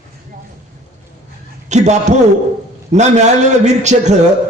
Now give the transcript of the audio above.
की बापू ना मिळालेलं वीरचक्र.